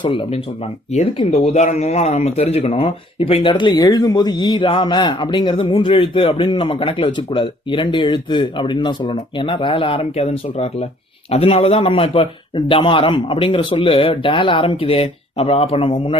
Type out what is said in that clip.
சொல் அப்படின்னு சொல்றாங்க. எதுக்கு இந்த உதாரணம்லாம் நம்ம தெரிஞ்சுக்கணும். இப்ப இந்த இடத்துல எழுதும்போது ஈ ராம அப்படிங்கிறது 3 எழுத்து அப்படின்னு நம்ம கணக்குல வச்சுக்க கூடாது, 2 எழுத்து அப்படின்னு தான் சொல்லணும். ஏன்னா ரேல ஆரம்பிக்காதுன்னு சொல்றாருல, அதனாலதான் நம்ம இப்ப டமாரம் அப்படிங்கிற சொல்லு டேல ஆரம்பிக்குதே, அப்ப நம்ம முன்னாடி.